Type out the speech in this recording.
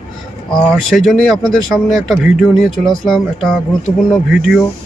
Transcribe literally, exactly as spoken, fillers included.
আর সেই জন্যই আপনাদের সামনে একটা ভিডিও নিয়ে চলে আসলাম, একটা গুরুত্বপূর্ণ ভিডিও।